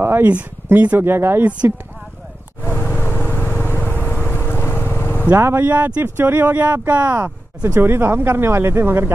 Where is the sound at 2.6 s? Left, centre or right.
Left.